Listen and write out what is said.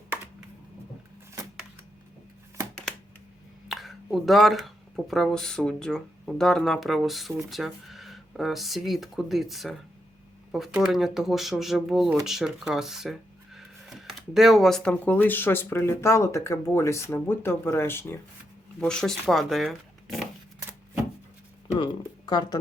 Удар по правосуддю. Удар на правосуддя. Світ, куди це? Повторення того, що вже було, Черкаси. Де у вас там колись щось прилітало таке болісне? Будьте обережні, бо щось падає. Ну, карта.